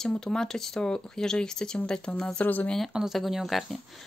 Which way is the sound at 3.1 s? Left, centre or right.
Centre.